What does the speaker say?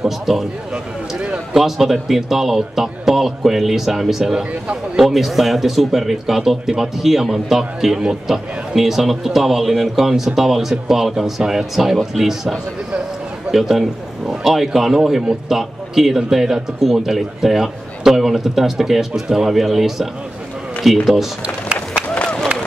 Verkostoon. Kasvatettiin taloutta palkkojen lisäämisellä. Omistajat ja superrikkaat ottivat hieman takkiin, mutta niin sanottu tavallinen kansa, tavalliset palkansaajat saivat lisää. Joten aika on ohi, mutta kiitän teitä, että kuuntelitte ja toivon, että tästä keskustellaan vielä lisää. Kiitos.